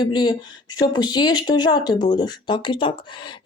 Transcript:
Біблії, що посієш, то й жати будеш. Так і так.